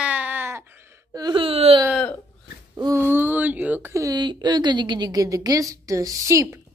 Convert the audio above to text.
Okay, I'm gonna get the sheep.